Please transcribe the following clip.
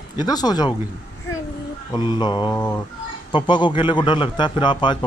इधर सो जाओगी? हाँ जी। अल्लाह, पापा को अकेले को डर लगता है। फिर आप आज।